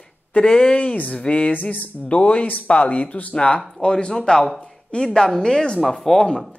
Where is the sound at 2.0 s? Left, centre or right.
Left.